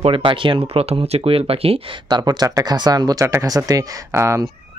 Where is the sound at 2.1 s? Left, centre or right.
Right.